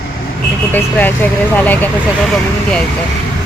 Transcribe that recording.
आणि कुठे स्क्रॅच वगैरे झाला आहे का ते सगळं बघून घ्यायचं.